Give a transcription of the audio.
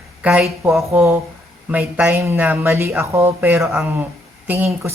Kahit po ako may time na mali ako, pero ang tingin ko